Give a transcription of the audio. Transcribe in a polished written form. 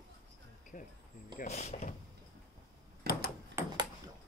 Okay, here we go.